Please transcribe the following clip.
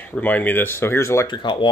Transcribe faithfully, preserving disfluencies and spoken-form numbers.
Remind me of this. So here's an electric hot water.